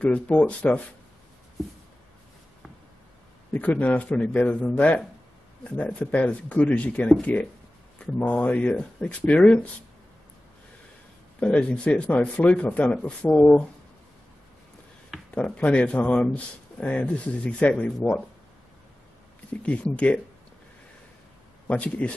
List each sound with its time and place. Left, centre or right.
0.0 s a man's voice: centre
3.5 s a man's voice: left
11.3 s a man's voice: centre
15.3 s a man's voice: centre
19.6 s a man's voice: centre
21.6 s a man's voice: centre